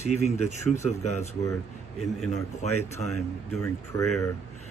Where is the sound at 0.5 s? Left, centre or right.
Left.